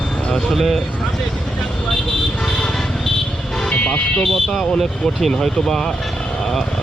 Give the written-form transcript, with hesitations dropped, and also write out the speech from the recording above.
আসলে বাস্তবতা অনেক কঠিন, হয়তোবা।